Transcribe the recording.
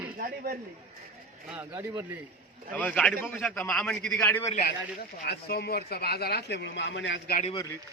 गाडी भरली. हा, गाडी भरली. गाडी बघू शकता, मामाने किती गाडी भरली आज. आज सोमवारचा बाजार असल्यामुळे मामाने आज गाडी भरली.